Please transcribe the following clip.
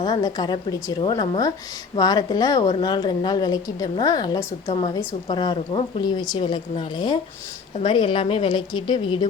தான் அந்த கரை பிடிச்சிரும். நம்ம வாரத்தில் ஒரு நாள் 2 நாள் விளக்கிட்டோம்னா நல்லா சுத்தமாகவே சூப்பராக இருக்கும் புளி வச்சு விளக்குனாலே. அது மாதிரி எல்லாமே விளக்கிட்டு வீடு.